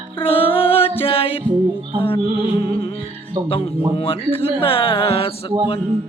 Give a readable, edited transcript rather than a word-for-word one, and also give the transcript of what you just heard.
เพราะใจผูกพัน ต้องหวนคืนมาสักวัน